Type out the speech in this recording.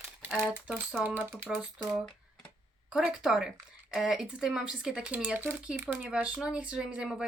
To są po prostu korektory. I tutaj mam wszystkie takie miniaturki, ponieważ no nie chcę, żeby mi zajmowały.